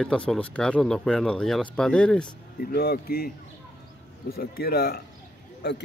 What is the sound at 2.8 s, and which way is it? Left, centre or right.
Speech, left.